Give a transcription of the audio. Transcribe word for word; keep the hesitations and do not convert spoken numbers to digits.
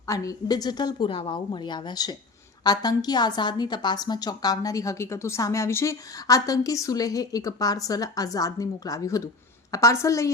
અને ડિજિટલ પુરાવાઓ મળી આવ્યા છે. આતંકી આઝાદની તપાસમાં ચોંકાવનારી હકીકતો સામે આવી છે. આતંકી સુલેહે એક પાર્સલ આઝાદને મોકલાવ્યું હતું. આ પાર્સલ લઈ